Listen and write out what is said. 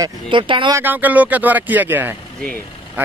तो टणवा गांव के लोग के द्वारा किया गया है। जी।